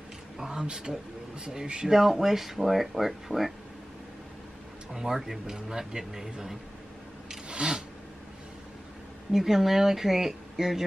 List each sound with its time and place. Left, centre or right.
0.5 s speech: right
2.0 s speech: centre
4.9 s speech: centre
7.4 s a sound: right
9.3 s speech: centre